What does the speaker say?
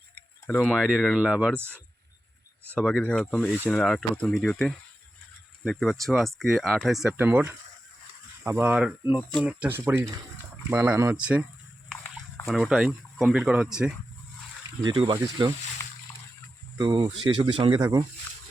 Hello my dear garden lovers, সবাইকে স্বাগতম এই চ্যানেলের আরেকটা নতুন ভিডিওতে। দেখতে পাচ্ছ আজকে 28 সেপ্টেম্বর, আবার নতুন একটা সুপারি বাগান লাগানো হচ্ছে, মানে ওটাই কমপ্লিট করা হচ্ছে যেটুকু বাকি ছিল। তো শেষ অবধি সঙ্গে থাকো।